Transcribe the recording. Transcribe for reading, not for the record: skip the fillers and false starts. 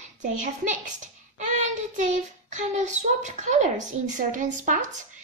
They have mixed, and they've kind of swapped colors in certain spots.